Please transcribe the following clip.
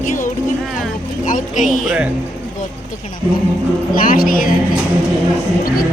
ಹುಡುಗನ್ ಅವ್ರ ಕೈ ಗೊತ್ತು ಕಣಪ್ಪ, ಲಾಸ್ಟಿಗೆ.